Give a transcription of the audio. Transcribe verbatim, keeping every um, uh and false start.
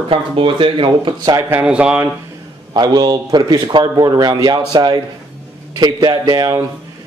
We're comfortable with it. You know, we'll put the side panels on. I will put a piece of cardboard around the outside, tape that down.